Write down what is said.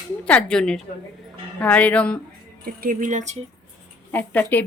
চারজনের। আর এরম টেবিল আছে, একটা টেবিল।